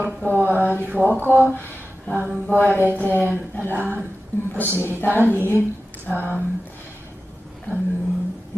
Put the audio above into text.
Corpo di fuoco, voi avete la possibilità di